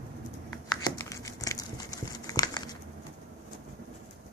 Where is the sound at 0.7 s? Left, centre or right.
Centre.